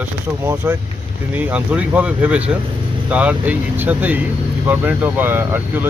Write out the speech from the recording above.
শাসক মহাশয় তিনি আন্তরিকভাবে ভেবেছেন, তার এই ইচ্ছাতেই department of archaeology.